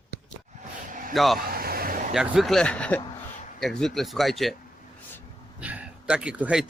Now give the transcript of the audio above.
No, jak zwykle, słuchajcie, takie kto hejt.